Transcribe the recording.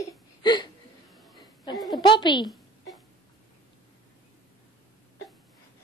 That's the puppy.